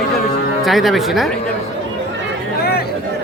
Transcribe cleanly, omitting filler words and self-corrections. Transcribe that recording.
চাহিদা বেশি না?